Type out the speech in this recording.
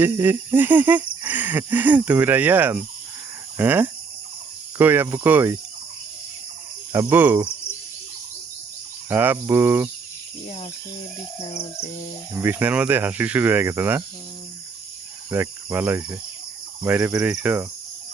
তুমি রাইয়ান? হ্যাঁ, কই আব্বু, কই আব্বু? আব্বু। কি হাসি বিছানার মধ্যে। বিছনার মধ্যে হাসি শুরু হয়ে গেছে না? দেখ ভালো হয়েছে, বাইরে বেরোইছো।